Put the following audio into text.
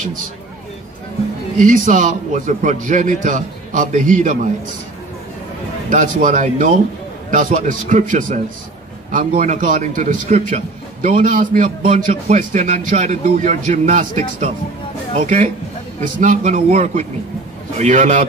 Esau was the progenitor of the Edomites. That's what I know. That's what the scripture says. I'm going according to the scripture. Don't ask me a bunch of questions and try to do your gymnastic stuff. Okay? It's not going to work with me. So you're allowed.